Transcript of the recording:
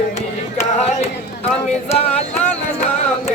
ভিখারি, আমি জালাল নামে।